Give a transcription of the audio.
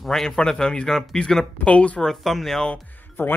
Right in front of him. He's gonna pose for a thumbnail for when.